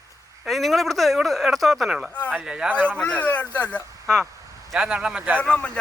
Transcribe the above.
നിങ്ങൾ ഇവിടുത്തെ ഇവിടെ ഇടത്തോ തന്നെയുള്ള? അല്ല, ഞാൻ നിരണം പഞ്ചായത്ത്. അടുത്തല്ല. ആ. ഞാൻ നിരണം പഞ്ചായത്ത്.